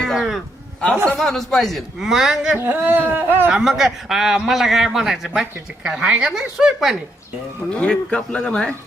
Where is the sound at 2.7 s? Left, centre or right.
Right.